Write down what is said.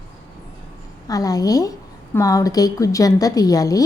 అలాగే మామిడికాయ గుజ్జంతా తీయాలి.